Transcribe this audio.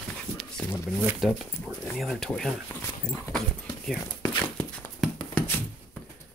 This thing would have been ripped up for any other toy, huh? Yeah.